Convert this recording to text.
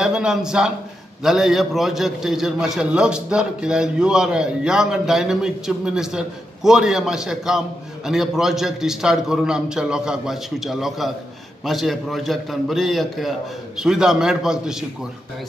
11 सान जाल्यार हे प्रोजेक्ट हेजेर मातशें लक्ष धर, कित्याक you are a young and dynamic chief minister. Core हे मातशें काम आनी हे प्रोजेक्ट स्टार्ट करून आमच्या लोकांक, वास्कोच्या लोकांक मातशें हे प्रोजेक्टान बरी एक सुविधा मेळपाक तशी कर.